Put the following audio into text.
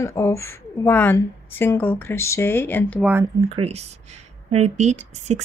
Of 1 single crochet and 1 increase. Repeat 6.